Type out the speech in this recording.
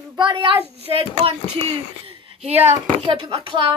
Everybody, as I said, 1, 2 here. I'm gonna put my